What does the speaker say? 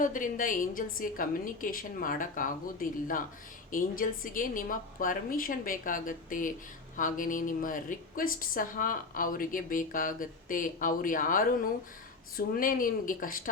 ಅದರಿಂದ ಏಂಜಲ್ಸ್ಗೆ ಕಮ್ಯುನಿಕೇಷನ್ ಮಾಡೋಕ್ಕಾಗೋದಿಲ್ಲ. ಏಂಜಲ್ಸ್ಗೆ ನಿಮ್ಮ ಪರ್ಮಿಷನ್ ಬೇಕಾಗತ್ತೆ, ಹಾಗೆಯೇ ನಿಮ್ಮ ರಿಕ್ವೆಸ್ಟ್ ಸಹ ಅವರಿಗೆ ಬೇಕಾಗತ್ತೆ. ಅವ್ರು ಯಾರೂ ಸುಮ್ಮನೆ ನಿಮಗೆ ಕಷ್ಟ.